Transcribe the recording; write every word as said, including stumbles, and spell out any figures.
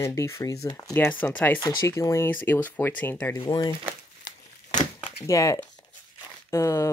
In the deep freezer. Got some Tyson chicken wings. It was fourteen thirty-one. Got uh.